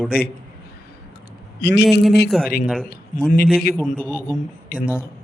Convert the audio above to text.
ഇനി എങ്ങനെ കാര്യങ്ങൾ മുന്നിലേക്ക് കൊണ്ടുപോകും എന്ന്.